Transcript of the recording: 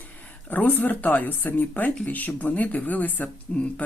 Розвертаю самі петлі, щоб вони дивилися.